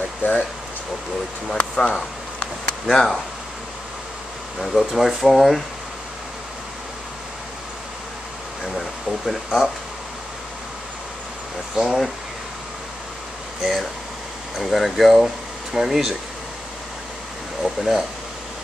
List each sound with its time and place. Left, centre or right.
0.2 s speech: left
1.5 s speech: centre
2.4 s a sound: centre
4.6 s speech: centre
8.6 s speech: centre
11.8 s speech: centre
13.6 s speech: centre
17.6 s speech: centre